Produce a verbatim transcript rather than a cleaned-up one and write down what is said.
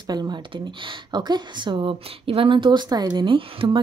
Spell ಮಾಡ್ತೀನಿ. Okay, so ಇವಾಗ ನಾನು ತೋರಿಸ್ತಾ ಇದ್ದೀನಿ ತುಂಬ.